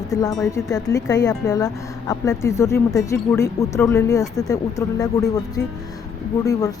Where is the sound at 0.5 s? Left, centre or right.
Centre.